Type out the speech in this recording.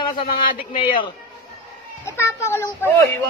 Sa mga adik, Mayor? Ipapakulong ko. Oy,